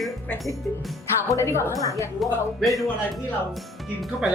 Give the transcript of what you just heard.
ถามคนนั้นดีกว่าข้างหลังอยากรู้ว่าเขา เมนูอะไรที่เรากินเข้าไป